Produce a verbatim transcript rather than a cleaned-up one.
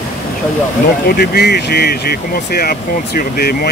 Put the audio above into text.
Donc au début, j'ai commencé à apprendre sur des moyens.